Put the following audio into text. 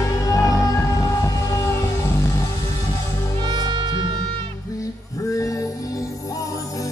Still we pray for the